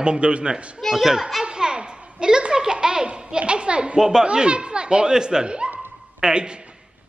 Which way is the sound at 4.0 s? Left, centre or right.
Centre.